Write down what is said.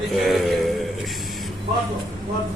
Pardon.